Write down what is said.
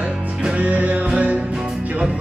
Qui